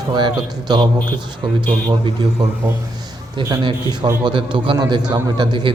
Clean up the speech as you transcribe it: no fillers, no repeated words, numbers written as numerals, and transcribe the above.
সবাই একত্রিত হব, কিছু ছবি তুলবো, ভিডিও করব। তো এখানে একটি শরবতের দোকানও দেখলাম, এটা দেখে।